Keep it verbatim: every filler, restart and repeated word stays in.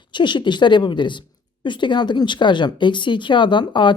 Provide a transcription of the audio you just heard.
Çeşitli işler yapabiliriz. Üsttekini alttakini çıkaracağım. Eksi iki a'dan a.